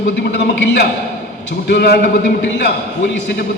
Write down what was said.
ബുദ്ധിമുട്ട് നമുക്കില്ല, ചുമട്ടുതൊഴിലാളികളുടെ ബുദ്ധിമുട്ടില്ല, പോലീസിന്റെ.